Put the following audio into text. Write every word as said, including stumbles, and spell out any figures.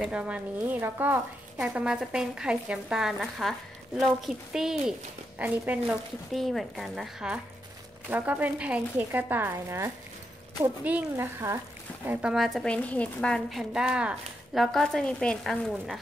เป็นประมาณนี้ แล้วก็อย่างต่อมาจะเป็นไข่สีน้ำตาลนะคะ Hello Kitty อันนี้เป็น Hello Kitty เหมือนกันนะคะ แล้วก็เป็นแพนเค้กกระต่ายนะ พุดดิ้งนะคะ อย่างต่อมาจะเป็น head bun แพนด้า แล้วก็จะมีเป็นองุ่นนะ